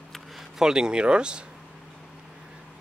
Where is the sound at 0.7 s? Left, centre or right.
Centre.